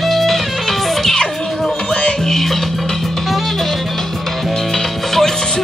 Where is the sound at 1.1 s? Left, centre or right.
Left.